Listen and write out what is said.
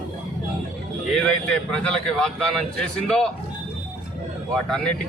ఏదైతే ప్రజలకి వాగ్దానం చేసిందో వాటన్నిటి.